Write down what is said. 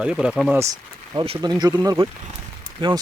Bırakamaz. Abi şuradan ince odunlar koy.